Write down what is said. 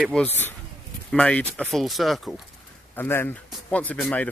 It was made a full circle, and then once it'd been made a